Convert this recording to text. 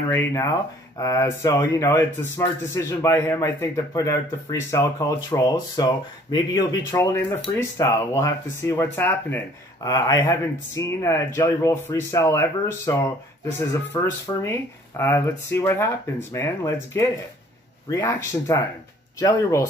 Right now. So, you know, it's a smart decision by him, I think, to put out the freestyle called Trollz. So maybe you'll be trolling in the freestyle. We'll have to see what's happening. I haven't seen a Jelly Roll freestyle ever, so this is a first for me. Let's see what happens, man. Let's get it. Reaction time. Jelly Roll.